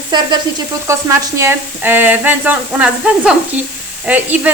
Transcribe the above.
Serdecznie, cieplutko, smacznie. U nas wędzonki i.